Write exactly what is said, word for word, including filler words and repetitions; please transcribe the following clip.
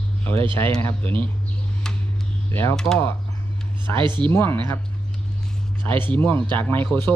เราได้ใช้นะครับตัวนี้ แล้วก็ สายสีม่วงนะครับ สายสีม่วงจากไมโครโซ